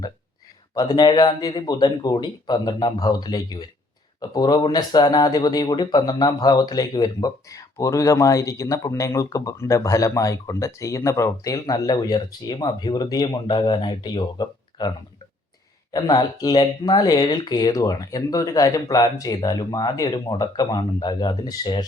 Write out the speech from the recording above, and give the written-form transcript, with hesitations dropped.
17-ാം തീയതി ബുധൻ കൂടി 12-ാം ഭാവത്തിലേക്ക് വരും. അപ്പോൾ പൂർവ്വപുണ്യസ്ഥാനാധിപതി കൂടി 12-ാം ഭാവത്തിലേക്ക് വരുമ്പോൾ പൂർവികമായിരിക്കുന്ന പുണ്യങ്ങൾക്ക് ഫലമായിക്കൊണ്ട് ചെയ്യുന്ന പ്രവൃത്തിയിൽ നല്ല ഉയർച്ചയും അഭിവൃദ്ധിയും ഉണ്ടാകാനായിട്ട് യോഗം കാണുന്നുണ്ട്. എന്നാൽ ലഗ്നാൽ 7-ൽ കേതുവാണ്. എന്തൊരു കാര്യം പ്ലാൻ ചെയ്താലും ആദ്യം ഒരു മുടക്കമാണ് ഉണ്ടാകുക. അതിനുശേഷം.